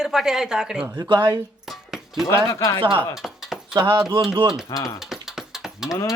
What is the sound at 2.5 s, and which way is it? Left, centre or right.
Speech, left.